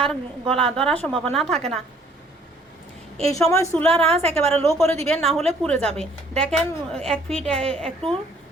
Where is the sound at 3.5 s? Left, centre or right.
Centre.